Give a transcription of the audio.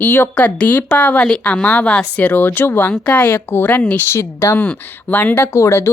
ఈ యొక్క దీపావళి అమావాస్య రోజు వంకాయ కూర నిషిద్ధం, వండకూడదు.